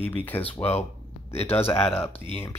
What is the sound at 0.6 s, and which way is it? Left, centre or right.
A man's voice, left.